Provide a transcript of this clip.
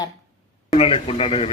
நாளை கொண்டாடுகிற.